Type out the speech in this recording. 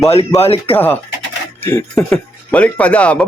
Balik-balik ka. Balik pa da.